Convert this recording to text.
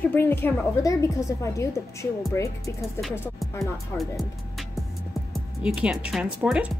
To bring the camera over there because if I do, the tree will break because the crystals are not hardened. You can't transport it?